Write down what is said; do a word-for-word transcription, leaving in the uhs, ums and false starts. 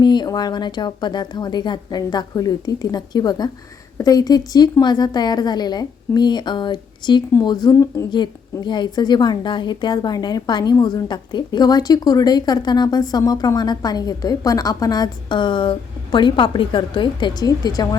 मी वाळवणाच्या पदार्थामध्ये घात दाखवली होती, ती नक्की बघा. आता इथे चीक माझा तयार झालेला आहे. मी चीक मोजून घेत घ्यायचं जे भांडं आहे त्याच भांड्याने पाणी मोजून टाकते. गव्हाची कुरडई करताना आपण समप्रमाणात पाणी घेतोय, पण आपण आज पळी पापडी करतोय त्याची, त्याच्यामुळे.